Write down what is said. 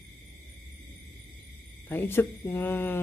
Thấy sức.